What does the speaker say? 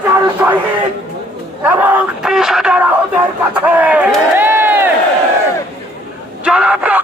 শহীদ এবং 30,000 আহতের কাছে। জনাব।